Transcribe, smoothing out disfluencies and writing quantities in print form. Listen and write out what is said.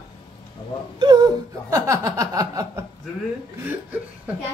Jimmy?